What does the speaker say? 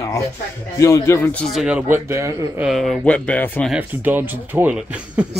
The only difference is I got a wet bath and I have to dodge the toilet.